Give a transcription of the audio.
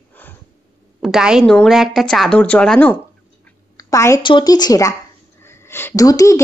গায়ে নোংরা একটা চাদর জড়ানো, পায়ে চটি ছেঁড়া, ধুতি।